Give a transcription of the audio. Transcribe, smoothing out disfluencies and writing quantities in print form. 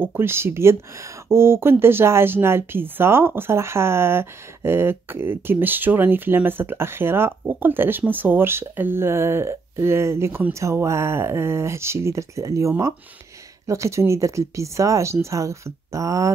وكل شيء بيض. وكنت déjà عاجنه البيتزا، وصراحة كيما شفتوا راني في اللمسات الأخيرة، وقلت علاش ما نصورش لكم حتى هو هادشي اللي درت اليوم. لقيتوني درت البيتزا عجنتها غير في الدار.